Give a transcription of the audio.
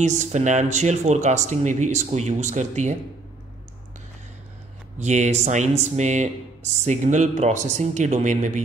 Financial forecasting में भी इसको यूज़ करती है। ये साइंस में सिग्नल प्रोसेसिंग के डोमेन में भी।